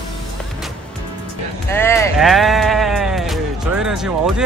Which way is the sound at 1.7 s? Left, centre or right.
Centre.